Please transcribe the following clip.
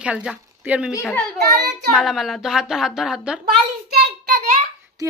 খেল যা, তুই আর মিমি খেল। মালা মালা, হাত ধর, হাত ধর, হাত ধর। বালিশটা একটা দে। তুই।